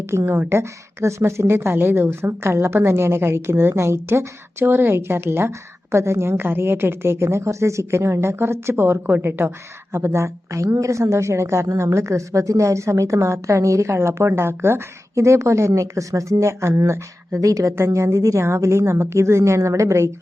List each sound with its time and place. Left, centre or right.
0.3 s a woman's voice: right
11.7 s speech: right
15.1 s speech: right